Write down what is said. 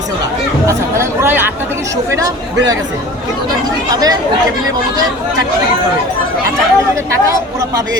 ওরা। আচ্ছা, তাহলে ওরা এই 8টা থেকে শো করে বেরোয় গেছে, কিন্তু ওদের টিকিট পাবে ওই কেবিনের বাবদে 4টে টিকিট পাবে, আর 4টে টিকিটের টাকা ওরা পাবে।